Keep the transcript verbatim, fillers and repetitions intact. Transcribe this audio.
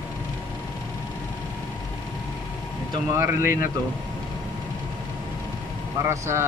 Itong mga relay na to para sa